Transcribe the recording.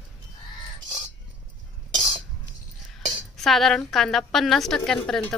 साधारण कांदा 50%